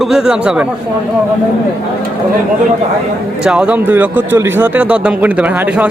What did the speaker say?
দাম চাবেন? চাওয়া দাম 2,40,000 টাকা, দরদাম করে নিতে পারেন। হাটে।